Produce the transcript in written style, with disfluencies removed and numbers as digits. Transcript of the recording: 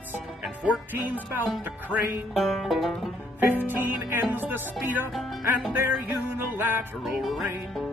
And 14's about the crane. 15 ends the speed up and their unilateral reign.